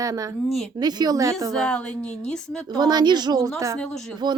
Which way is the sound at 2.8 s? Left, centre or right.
Right.